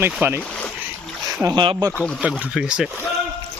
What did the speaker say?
অনেক পানি, আমার আব্বার কবরটা ডুবে গেছে।